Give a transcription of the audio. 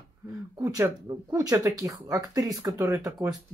Куча, куча таких актрис, которые такой.